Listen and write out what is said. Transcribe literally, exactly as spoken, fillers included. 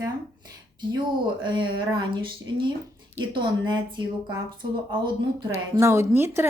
П'ю е, ранішні, і то не цілу капсулу, а одну третю. На одній.